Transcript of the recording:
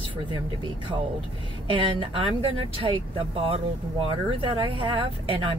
For them to be cold. And I'm going to take the bottled water that I have and I'm